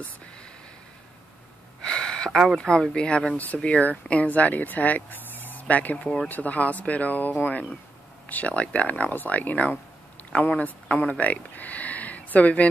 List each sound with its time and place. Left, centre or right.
1.8 s gasp: centre
2.3 s speech: centre
2.7 s speech: centre